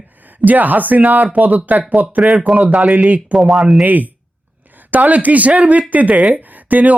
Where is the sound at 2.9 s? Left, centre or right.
Right.